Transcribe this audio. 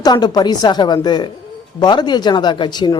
புத்தாண்டு பரிசாக வந்து பாரதிய ஜனதா கட்சியின்.